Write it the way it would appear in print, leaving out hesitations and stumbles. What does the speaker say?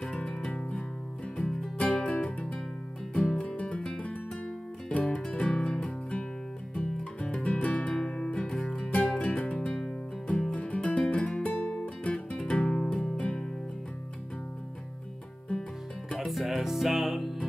God says, son,